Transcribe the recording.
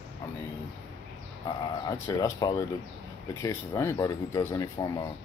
I mean, I'd say that's probably the case with anybody who does any form of